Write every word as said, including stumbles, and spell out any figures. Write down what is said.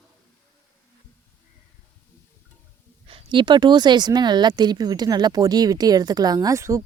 இப்போ டூ சைட்ஸுமே நல்லா திருப்பி விட்டு நல்லா பொரிய விட்டு எடுத்துக்கலாங்க. சூப்.